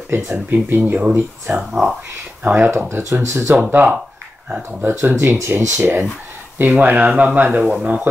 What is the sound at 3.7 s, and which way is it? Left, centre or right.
Speech, right.